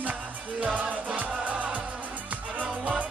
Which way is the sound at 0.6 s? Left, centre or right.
Right.